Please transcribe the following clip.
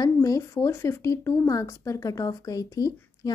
में 452 मार्क्स पर cut off गई थी।